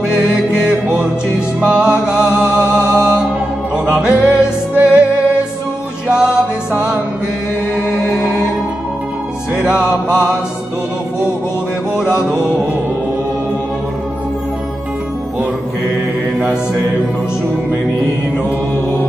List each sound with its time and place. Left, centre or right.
0.7 s music: centre
4.3 s music: centre
6.0 s music: centre
9.7 s mantra: centre